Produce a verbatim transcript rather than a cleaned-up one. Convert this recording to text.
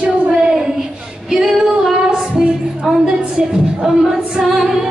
Your way. You are sweet on the tip of my tongue.